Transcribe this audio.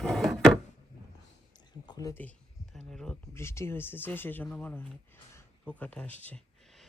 এখন খুলে দিই, তাহলে রোদ বৃষ্টি হয়েছে যে সেজন্য মনে হয় পোকাটা আসছে।